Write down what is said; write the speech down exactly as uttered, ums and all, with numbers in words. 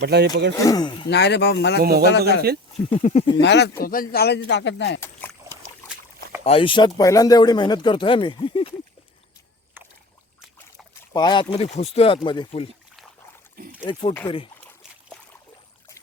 म्हटलं हे पकडशील? नाही रे बाबा, मला मग मोबाईल स्वतःला पकडशील? मला स्वतःची चालायची ताकद नाही. आयुष्यात पहिल्यांदा एवढी मेहनत करतोय मी. पाय आतमध्ये खुसतोय, आतमध्ये फुल एक फूट तरी.